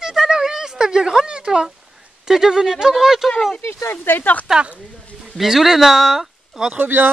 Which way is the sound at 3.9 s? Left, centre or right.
Left.